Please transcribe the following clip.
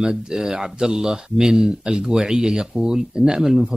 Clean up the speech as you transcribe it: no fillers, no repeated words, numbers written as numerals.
عبد الله من القويعية يقول: نأمل من.